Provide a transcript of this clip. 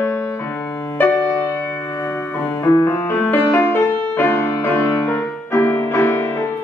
(no speech)